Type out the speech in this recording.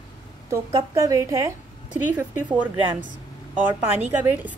तो कप का वेट है 354 ग्राम्स और पानी का वेट।